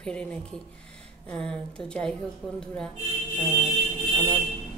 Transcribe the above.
ফেরে নাকি। তো যাই হোক বন্ধুরা, আমার।